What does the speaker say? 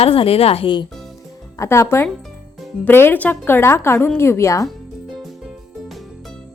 झालेलं आहे. आता आपण ब्रेडच्या कडा काढून घेऊया.